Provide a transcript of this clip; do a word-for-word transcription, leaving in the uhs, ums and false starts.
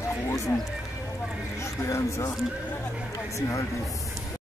Großen, schweren Sachen. Das sind halt die.